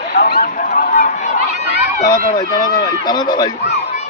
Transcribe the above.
তাড়াতাড়ি তাড়াতাড়ি তাড়াতাড়ি।